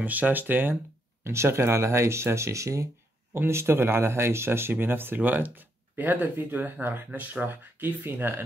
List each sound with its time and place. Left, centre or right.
0.0 s speech: right
1.2 s speech: right